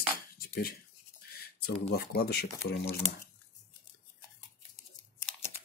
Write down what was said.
Теперь целых два вкладыша, которые можно.